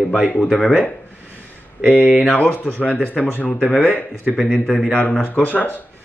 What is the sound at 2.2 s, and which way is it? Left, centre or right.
Speech, left.